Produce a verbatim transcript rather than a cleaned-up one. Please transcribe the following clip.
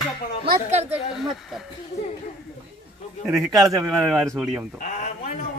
મત કર દો, મત કર. રેકાળ છે મારે મારી છોડી એમ તો.